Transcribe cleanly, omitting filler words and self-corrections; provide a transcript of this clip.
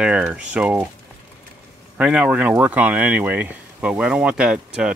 There. So right now we're going to work on it anyway, but I don't want that